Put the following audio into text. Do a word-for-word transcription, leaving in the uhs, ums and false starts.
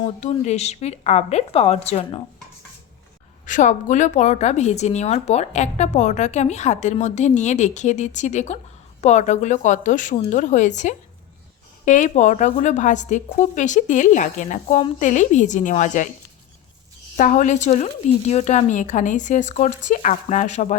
নতুন রেসিপির আপডেট পাওয়ার জন্য। সবগুলো পরোটা ভেজে নেওয়ার পর একটা পরোটাকে আমি হাতের মধ্যে নিয়ে দেখিয়ে দিচ্ছি। দেখুন পরোটাগুলো কত সুন্দর হয়েছে। এই পরোটাগুলো ভাজতে খুব বেশি তেল লাগে না, কম তেলেই ভেজে নেওয়া যায়। তাহলে চলুন ভিডিওটা আমি এখানেই শেষ করছি। আপনারা সবাই।